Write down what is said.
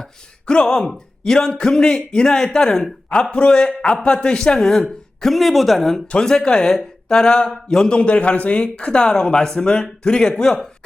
그럼 이런 금리 인하에 따른 앞으로의 아파트 시장은 금리보다는 전세가에 따라 연동될 가능성이 크다라고 말씀을 드리겠고요.